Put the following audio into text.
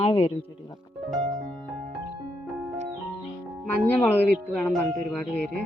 വരും ചെടികളൊക്കെ. മഞ്ഞ മുളക് വിത്ത് വേണം പറഞ്ഞിട്ട് ഒരുപാട് പേര്.